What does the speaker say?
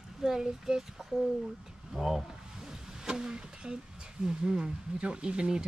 But it's just cold. Oh. In our tent. We don't even need to